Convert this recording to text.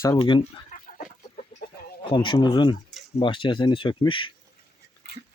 Bugün komşumuzun bahçesini sökmüş.